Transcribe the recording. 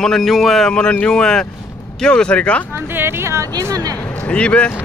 मन न्यू है, मन न्यू है। क्या हो गया सारिका? अंधेरी आ गई मने। ई बे।